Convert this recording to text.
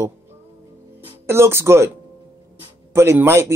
It looks good, but it might be